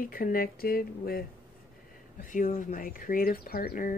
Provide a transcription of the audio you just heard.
Connected with a few of my creative partners.